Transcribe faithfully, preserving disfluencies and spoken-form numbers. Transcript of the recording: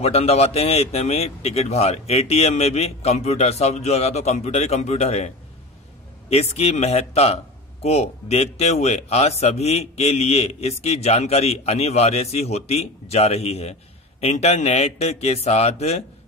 Button दबाते हैं, इतने में टिकट बाहर। A T M में भी कंप्यूटर, सब जगह तो कंप्यूटर ही कंप्यूटर है। इसकी महत्ता को देखते हुए आज सभी के लिए इसकी जानकारी अनिवार्य सी होती जा रही है। इंटरनेट के साथ।